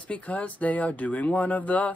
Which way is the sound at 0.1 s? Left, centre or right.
Left.